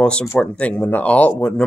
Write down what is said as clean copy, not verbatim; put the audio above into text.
Most important thing. No